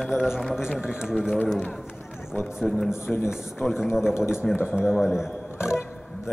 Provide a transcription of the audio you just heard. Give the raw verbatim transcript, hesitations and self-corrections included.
Иногда даже в магазин прихожу и говорю, вот сегодня, сегодня столько много аплодисментов надавали.